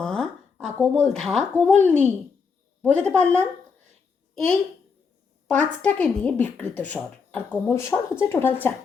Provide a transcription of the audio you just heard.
মা, কোমল ধা, কোমল নি। বোঝাতে পারলাম? এই পাঁচটাকে নিয়ে বিকৃত স্বর, আর কোমল স্বর হচ্ছে টোটাল 4।